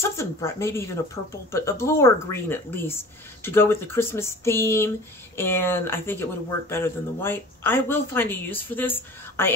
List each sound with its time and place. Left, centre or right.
0.2 s speech: centre